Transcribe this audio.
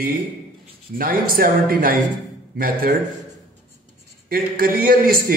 The 979 method, it clearly states.